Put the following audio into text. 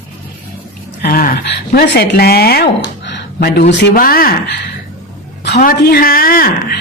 เมื่อเสร็จแล้ว มาดูซิว่า ข้อที่ 5